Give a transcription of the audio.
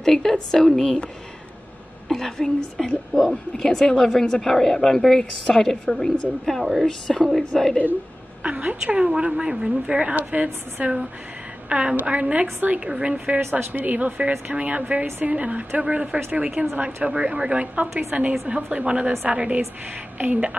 I think that's so neat. I love Rings. Well, I can't say I love Rings of Power yet, but I'm very excited for Rings of Power. So excited. I might try on one of my Ren Faire outfits. So our next like Ren Faire slash Medieval Fair is coming up very soon in October, the first 3 weekends in October, and we're going all 3 Sundays and hopefully one of those Saturdays. And